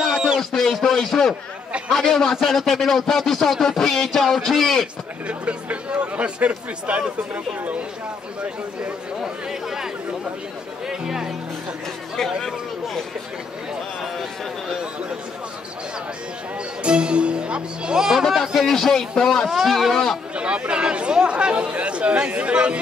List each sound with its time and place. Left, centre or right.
0.4 s a sound: centre
0.9 s a man's voice: centre
5.4 s speech: right
9.2 s speech: centre
10.9 s speech: centre
12.4 s a sound: centre
16.8 s speech: right
18.1 s speech: centre
20.3 s speech: right